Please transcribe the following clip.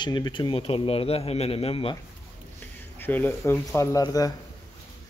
Şimdi bütün motorlarda hemen hemen var. Şöyle ön farlarda.